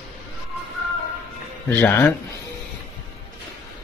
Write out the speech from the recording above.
然。